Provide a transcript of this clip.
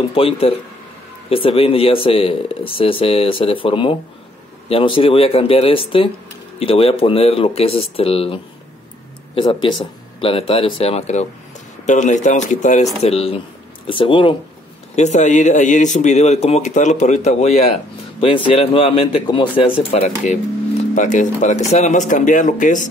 Un pointer. Este peine ya se deformó, ya no sirve. Voy a cambiar este y le voy a poner lo que es esa pieza, planetario se llama, creo. Pero necesitamos quitar el seguro. Ayer hice un video de cómo quitarlo, pero ahorita voy a enseñarles nuevamente cómo se hace para que sea nada más cambiar lo que es.